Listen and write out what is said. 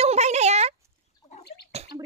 हमफाहैनो हाया।